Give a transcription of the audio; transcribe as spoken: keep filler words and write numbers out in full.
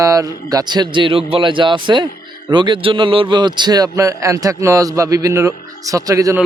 গাছের যে রোগ বলায় যা আছে, রোগের জন্য লড়বে হচ্ছে আপনার অ্যানথ্রাকনজ বা বিভিন্ন ছত্রাকের জন্য।